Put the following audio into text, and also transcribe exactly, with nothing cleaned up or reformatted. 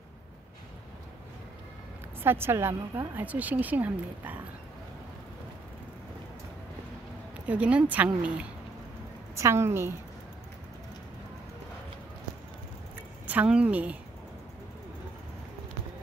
사철나무가 아주 싱싱합니다. 여기는 장미, 장미, 장미.